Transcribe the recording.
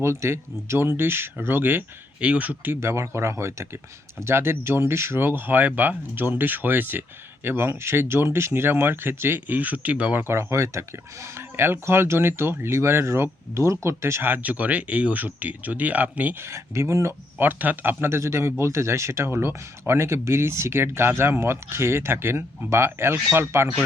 বলতে জন্ডিস রোগে এই ওষুধটি ব্যবহার করা হয়ে থাকে। যাদের জন্ডিস রোগ হয় বা জন্ডিস হয়েছে এবং সেই জন্ডিস নিরাময়ের ক্ষেত্রে এই ওষুধটি ব্যবহার করা হয়ে থাকে। অ্যালকোহলজনিত লিভারের রোগ দূর করতে সাহায্য করে এই ওষুধটি। যদি আপনি বিভিন্ন, অর্থাৎ আপনাদের যদি আমি বলতে যাই, সেটা হলো অনেকে বিড়ি, সিগারেট, গাঁজা, মদ খেয়ে থাকেন বা অ্যালকোহল পান করে।